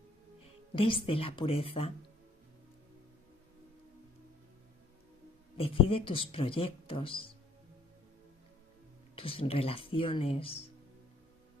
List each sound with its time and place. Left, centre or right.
0.7 s speech: centre
5.6 s speech: centre
9.1 s speech: left